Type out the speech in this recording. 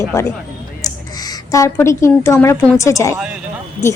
পারে। তারপরে কিন্তু আমরা পৌঁছে যাই দীঘা।